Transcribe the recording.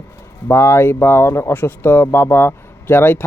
ভাই বা অসুস্থ বাবা যারাই।